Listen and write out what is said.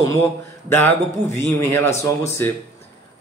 Da água para o vinho em relação a você.